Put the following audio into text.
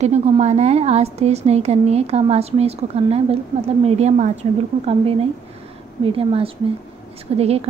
घुमाना है, आँच तेज़ नहीं करनी है, कम आँच में इसको करना है, मतलब मीडियम आँच में, बिल्कुल कम भी नहीं, मीडियम आँच में। इसको देखिए।